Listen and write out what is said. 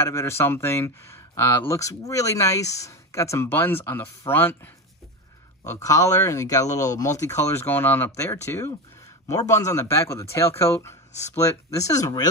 Of it or something. Looks really nice. Got some buns on the front, little collar, and you got a little multicolors going on up there too. More buns on the back with a tailcoat split. This is really